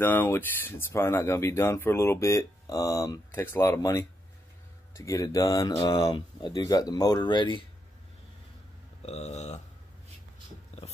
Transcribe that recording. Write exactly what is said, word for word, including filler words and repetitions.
Done, which it's probably not gonna be done for a little bit. Um, takes a lot of money to get it done. Um, I do got the motor ready. Uh,